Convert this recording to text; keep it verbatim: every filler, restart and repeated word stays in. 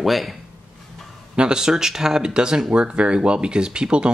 Away. Now the search tab, it doesn't work very well because people don't